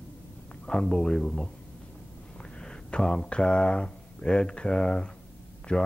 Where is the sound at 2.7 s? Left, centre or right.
Centre.